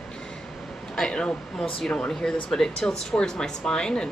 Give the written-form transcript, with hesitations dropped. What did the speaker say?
I know most of you don't want to hear this, but it tilts towards my spine and